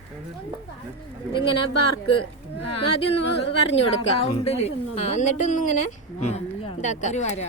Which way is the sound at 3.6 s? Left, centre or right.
Left.